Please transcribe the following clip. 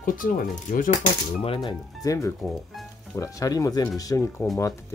こっちの方がね、余剰パーツが生まれないの。全部こう、ほら、車輪も全部後ろにこう回ってて。